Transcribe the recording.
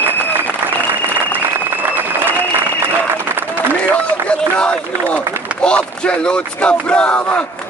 Mi ovdje tražimo opće ljudska prava.